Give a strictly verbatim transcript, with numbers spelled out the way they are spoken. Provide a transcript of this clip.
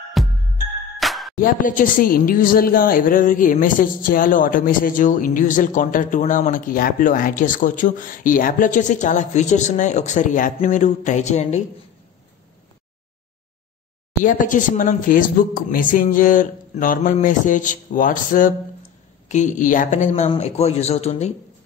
ఈ యాప్లో వచ్చేసి ఇండివిజువల్గా ఎవరెవరికి ఏ మెసేజ్ చేయాలో auto message, individual contact కూడా మనకి యాప్లో యాడ్ చేసుకోవచ్చు. ఈ యాప్లో వచ్చేసి చాలా ఫీచర్స్ ఉన్నాయి. ఒకసారి ఈ యాప్ని మీరు ట్రై చేయండి. ఈ యాప్ వచ్చేసి మనం Facebook messenger, normal message, వాట్సాప్కి ఈ యాప్ అనేది మనం ఎక్కువ యూజ్ అవుతుంది.